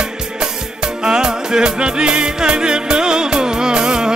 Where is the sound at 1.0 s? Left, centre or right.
Centre.